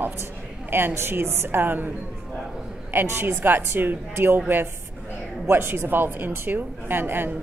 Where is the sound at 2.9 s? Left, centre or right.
Right.